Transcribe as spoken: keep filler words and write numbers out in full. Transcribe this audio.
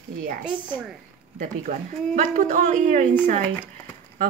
Yes. Big one. The big one. But put all here inside.